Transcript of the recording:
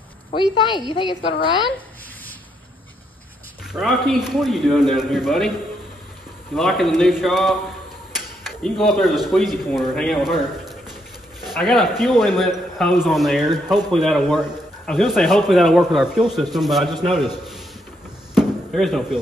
What do you think? You think it's going to run? Rocky, what are you doing down here, buddy? You liking the new shop? You can go up there to the squeezy corner and hang out with her. I got a fuel inlet hose on there. Hopefully that'll work. I was going to say hopefully that'll work with our fuel system, but I just noticed there is no fuel.